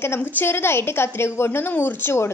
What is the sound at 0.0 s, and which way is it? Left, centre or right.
A woman's voice, left.